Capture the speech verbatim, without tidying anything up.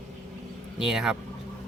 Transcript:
นี่นะครับ